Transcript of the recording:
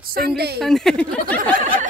Sunday. English Sunday.